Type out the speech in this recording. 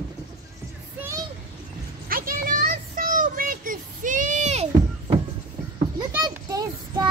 See, I can also make a sea. Look at this, guys.